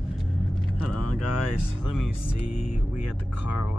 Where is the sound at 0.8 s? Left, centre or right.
Left.